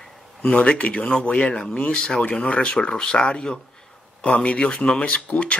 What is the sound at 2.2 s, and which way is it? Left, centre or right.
Speech, left.